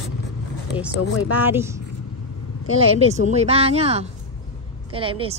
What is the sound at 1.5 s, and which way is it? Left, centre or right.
Speech, centre.